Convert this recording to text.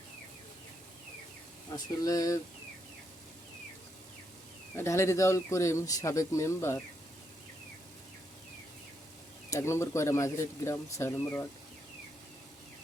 আসলে ঢালি রেজাউল করিম সাবেক মেম্বার, ১ নম্বর কয়রা মাঝেরহাট গ্রাম, ৬ নম্বর ওয়ার্ড।